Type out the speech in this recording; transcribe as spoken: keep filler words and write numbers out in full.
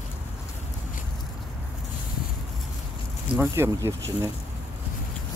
No gdzie dziewczyny?